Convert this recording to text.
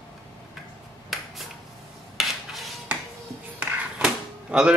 Other